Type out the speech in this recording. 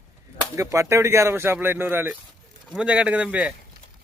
இங்க பட்டை பிடிக்க ஆரம்பிச்சாப்புல இன்னொரு ஆளு. மூஞ்ச காட்டுங்க தம்பி.